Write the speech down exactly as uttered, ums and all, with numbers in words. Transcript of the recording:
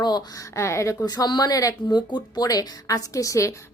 এরকম সম্মানের এক মুকুট পরে আজকে সে।